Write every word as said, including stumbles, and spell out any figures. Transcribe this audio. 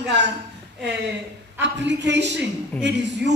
Uh, application, it is you.